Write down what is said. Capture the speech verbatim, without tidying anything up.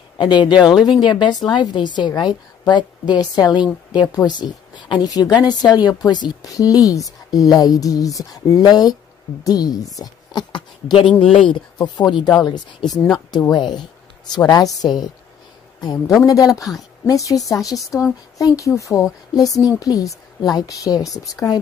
And they, they're living their best life, they say, right? But they're selling their pussy. And if you're gonna sell your pussy, please, ladies, ladies, getting laid for forty dollars is not the way. That's what I say. I am Domina Della Pie, Mistress Sasha Storm. Thank you for listening. Please like, share, subscribe.